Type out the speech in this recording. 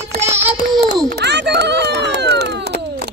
Adu. Adu.